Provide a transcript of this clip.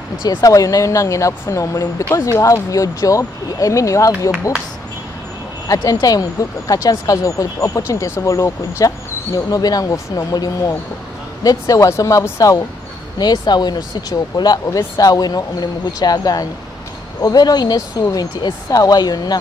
Nti essaawa yonna yonna ngenda kufuna omulimu, because you have your job, I mean, you have your books. At any time kachance kazo, opportunity esobola okujja nobeera ng'ofuna omulimu ogwo. Let's say wasoma busawo, naye essaawa eno si kyokola, oba essaawa eno omulimu gukyagaanye, obeera olina essuubi nti essaawa yonna.